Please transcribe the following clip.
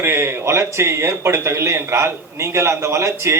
வளர்ச்சியை ஏற்படுத்தவில்லை என்றால் நீங்கள் அந்த வளர்ச்சியை.